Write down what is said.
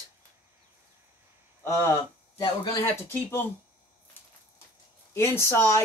That we're going to have to keep them inside.